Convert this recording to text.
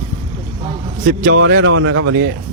10 จอแน่นอนนะครับวันนี้